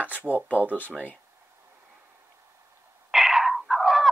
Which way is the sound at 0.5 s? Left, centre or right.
Right.